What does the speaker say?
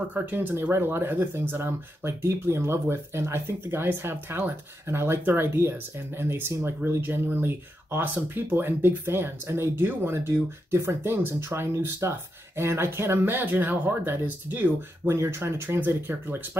Cartoons, and they write a lot of other things that I'm like deeply in love with. And I think the guys have talent, and I like their ideas, and they seem like really genuinely awesome people and big fans, and they do want to do different things and try new stuff. And I can't imagine how hard that is to do when you're trying to translate a character like